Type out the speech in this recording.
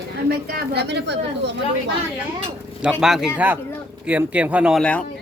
มันไม่กล้าบอก ไม่ได้เปิดประตูออกมาดู ล็อกบ้านกินข้าวเกมเข้านอนแล้ว